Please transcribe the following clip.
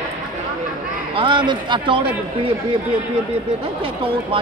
អើមានអត់ចូលទេពីពីពីពីពីពីទៅចេះចូលស្វា។